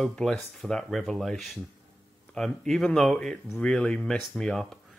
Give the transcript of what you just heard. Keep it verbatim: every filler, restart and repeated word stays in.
Blessed for that revelation. Um, even though it really messed me up.